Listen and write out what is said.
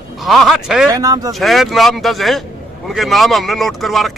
हाँ, छह नामजद हैं, उनके नाम हमने नोट करवा रखे।